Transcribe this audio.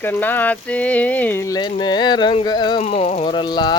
નાચી લેને રંગ મોરલા.